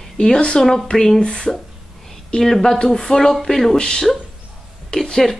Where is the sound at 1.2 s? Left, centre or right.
Left.